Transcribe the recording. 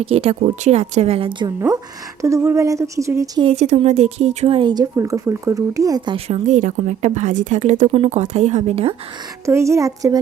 কি এটা করছি রাত্রেবেলার জন্য। তো দুপুরবেলা তো খিচুড়ি খেয়েছি, তোমরা দেখেইছো। আর এই যে ফুলকো ফুলকো রুটি আর তার সঙ্গে এরকম একটা ভাজি থাকলে তো কোনো কথাই হবে না। তো এই যে রাত্রেবেলা।